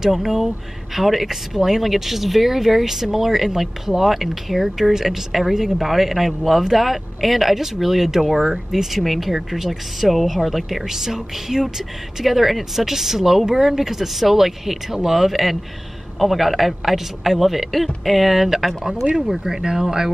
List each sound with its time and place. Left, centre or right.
0.0 s speech: centre
10.9 s speech: centre